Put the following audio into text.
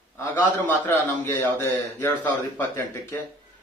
ಹಾಗಾದ್ರೆ ಮಾತ್ರ ನಮಗೆ ಯಾವುದೇ 2028ಕ್ಕೆ.